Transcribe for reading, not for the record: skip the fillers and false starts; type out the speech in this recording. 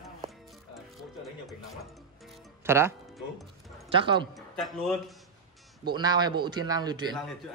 Bộ truyện đấy nhiều cảnh nóng lắm. Thật á? Đúng. Chắc không? Chắc luôn. Bộ nào hay bộ Thiên Lang Liệt Truyện?